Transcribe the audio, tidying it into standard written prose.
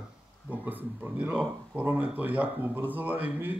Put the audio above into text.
Dokle sam planirao, korona je to jako ubrzala i mi